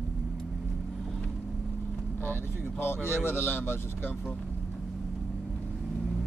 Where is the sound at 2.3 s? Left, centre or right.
Left.